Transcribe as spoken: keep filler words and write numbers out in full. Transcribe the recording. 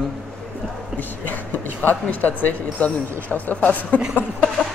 Ich, ich frage mich tatsächlich, jetzt haben Sie mich echt aus der Fassung.